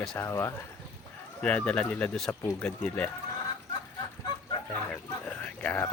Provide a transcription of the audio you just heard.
Asawa. Dinadala nila doon sa pugad nila. Ayan.